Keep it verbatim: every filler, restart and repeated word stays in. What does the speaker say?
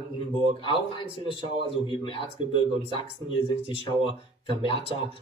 Brandenburg auch einzelne Schauer, sowie im Erzgebirge und Sachsen. Hier sind die Schauer vermehrter.